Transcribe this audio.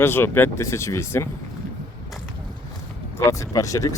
Peugeot 5008. 21 рік.